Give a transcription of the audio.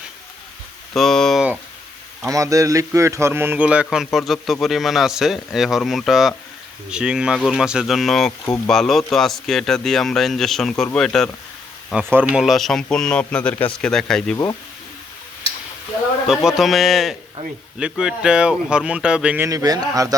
তো আমাদের লিকুইড হরমোনগুলো এখন পর্যাপ্ত পরিমাণে আছে। এই হরমোনটা শিং মাগুর মাছের জন্য খুব ভালো। তো আজকে এটা দিয়ে আমরা ইনজেকশন করব। এটার ফর্মুলা সম্পূর্ণ আপনাদের কাছকে দেখাই দিব। তো প্রথমে লিকুইডটা হরমোনটা ভেঙে নেবেন আর।